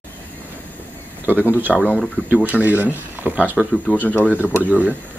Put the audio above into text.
ତ ଦେଖନ୍ତୁ, ଚାଉଳ ଆମର 50% ହେଇଗଲାଣି। ତ ଫାଷ୍ଟ 50% ଚାଉଳ ସେଥିରେ ପଡ଼ିଯିବ ଏବେ।